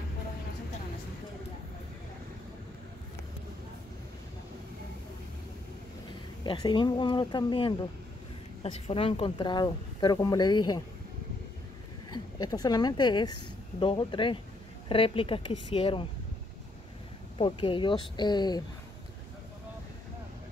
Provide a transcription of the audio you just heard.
Y así mismo como lo están viendo, así fueron encontrados. Pero como le dije, esto solamente es dos o tres réplicas que hicieron, porque ellos